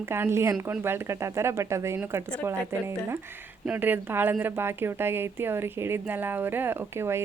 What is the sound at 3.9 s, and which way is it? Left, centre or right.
Speech, right.